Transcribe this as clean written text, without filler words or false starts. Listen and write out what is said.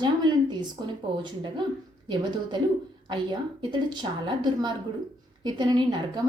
అజామిళుని తీసుకొని పోవచుండగా యమదూతలు, అయ్యా, ఇతడు చాలా దుర్మార్గుడు, ఇతనిని నరకం.